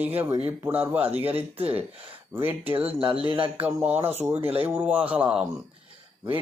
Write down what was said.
விழிப்புணர்வு அதிகரித்து வீட்டில் நல்லிணக்கமான சூழ்நிலை உருவாகலாம்.